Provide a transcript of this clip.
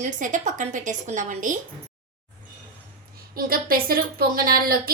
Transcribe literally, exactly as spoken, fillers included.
Minutes అయితే పక్కన పెట్టేసుకుందామండి. ఇంకా పెసరు పొంగనాల్లోకి.